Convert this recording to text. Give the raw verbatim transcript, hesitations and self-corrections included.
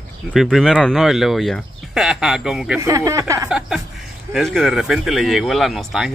Primero no y luego ya. Como que tuvo. Es que de repente le llegó la nostalgia.